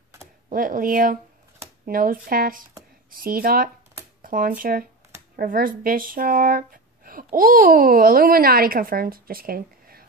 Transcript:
Litleo, Nosepass, Seedot, Clauncher, Reverse Bisharp. Ooh, Illuminati confirmed. Just kidding.